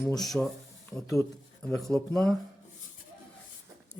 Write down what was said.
Тому що отут вихлопна.